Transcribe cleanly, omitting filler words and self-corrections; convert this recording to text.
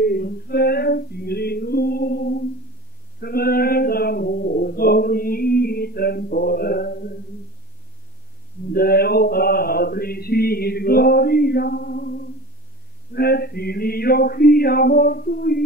Spiritum, credamus omni tempore. Deo Patri sit gloria, et Filio quia mortui.